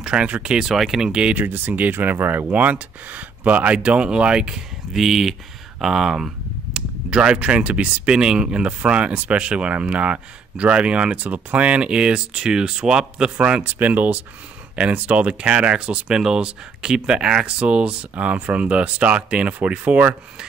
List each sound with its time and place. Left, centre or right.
0.0 s speech: right
0.7 s speech: centre
1.3 s speech: right
3.7 s speech: right
4.9 s speech: centre
5.8 s a sound: centre
7.1 s speech: right
13.7 s speech: right
16.1 s speech: centre
17.5 s speech: right